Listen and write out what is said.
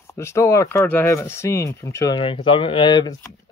There's still a lot of cards I haven't seen from Chilling Reign because I haven't.